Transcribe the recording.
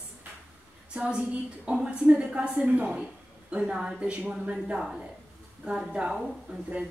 S-au zidit o mulțime de case noi, înalte și monumentale, gardau între